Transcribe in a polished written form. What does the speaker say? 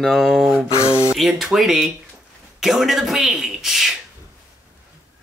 No, bro. Ian Tweedy, going to the beach.